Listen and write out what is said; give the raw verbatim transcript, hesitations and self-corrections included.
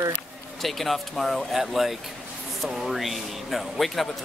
Taking off tomorrow at like three. No, waking up at three.